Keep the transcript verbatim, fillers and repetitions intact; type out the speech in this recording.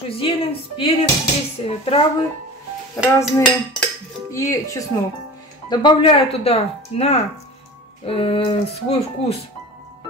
Зелень, перец, здесь травы разные и чеснок. Добавляю туда на э, свой вкус.